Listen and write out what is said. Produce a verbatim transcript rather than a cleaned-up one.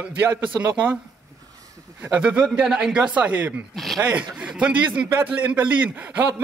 Wie alt bist du nochmal? Wir würden gerne einen Gösser heben. Hey, von diesem Battle in Berlin. Hört